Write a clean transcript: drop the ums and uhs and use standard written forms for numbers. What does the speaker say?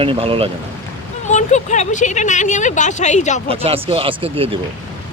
ভালো লাগে না। মন খুব খারাপ, সেটা না নিয়ে আমি বাসায় যাবো। আচ্ছা, আজকে আজকে দিয়ে দিব।